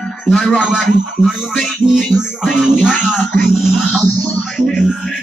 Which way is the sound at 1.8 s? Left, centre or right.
Centre.